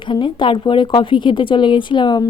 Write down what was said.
এখানে। তারপরে কফি খেতে চলে গেছিলাম।